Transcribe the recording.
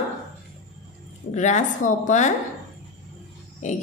Grasshopper.